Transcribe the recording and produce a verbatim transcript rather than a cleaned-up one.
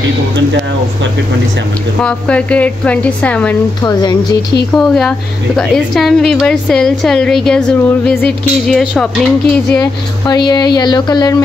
Thousand का है, of करके twenty seven. Of करके twenty seven thousand जी, ठीक हो गया। तो इस time Weaver cell चल रही है, ज़रूर विज़िट कीजिए, शॉपिंग कीजिए। और ये येलो कलर में।